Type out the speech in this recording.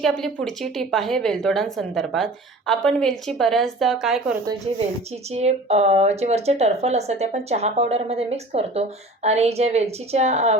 आपली पुढची टीप आहे वेलदोडांसंदर्भात. आपण वेलची बऱ्याचदा काय करतो, जे वेलचीचे जे वरचे टरफल असतं ते आपण चहा पावडरमध्ये मिक्स करतो आणि जे वेलचीच्या.